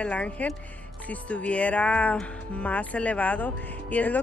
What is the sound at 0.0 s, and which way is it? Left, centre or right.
Speech, centre.